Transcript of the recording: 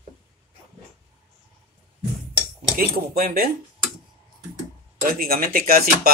Ok, como pueden ver, prácticamente casi